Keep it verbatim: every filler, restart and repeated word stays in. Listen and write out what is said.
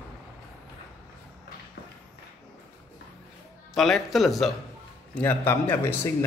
Toilet rất là rộng, nhà tắm, nhà vệ sinh.